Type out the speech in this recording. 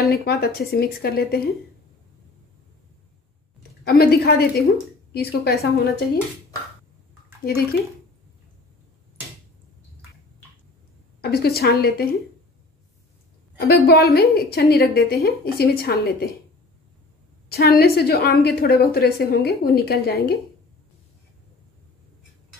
डालने के बाद अच्छे से मिक्स कर लेते हैं। अब मैं दिखा देती हूँ कि इसको कैसा होना चाहिए। ये देखिए, अब इसको छान लेते हैं। अब एक बॉल में एक छन्नी रख देते हैं, इसी में छान लेते हैं। छानने से जो आम के थोड़े बहुत रेशे होंगे वो निकल जाएंगे।